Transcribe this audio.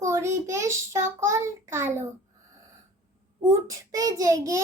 পরিবেশ সকল কালো। উঠবে জেগে।